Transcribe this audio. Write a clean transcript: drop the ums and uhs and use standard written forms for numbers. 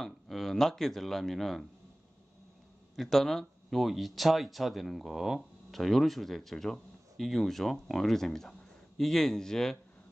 낮게 되려면은 일단은 요 2차, 2차 되는 거, 자, 요런 식으로 되겠죠. 그죠? 이 경우죠. 이렇게 됩니다. 이게 이제